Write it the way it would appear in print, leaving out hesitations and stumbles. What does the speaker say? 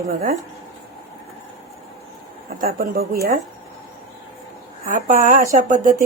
बघा, आता आपण बघूया. हा पहा, अशा पद्धती.